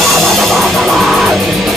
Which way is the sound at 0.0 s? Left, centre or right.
Centre.